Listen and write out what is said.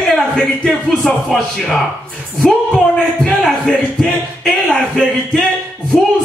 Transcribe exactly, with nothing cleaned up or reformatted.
Et la vérité vous affranchira. Vous connaîtrez la vérité et la vérité vous.